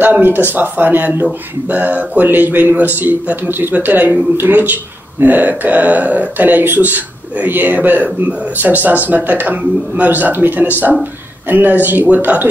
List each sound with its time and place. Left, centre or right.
0.0 s speech: right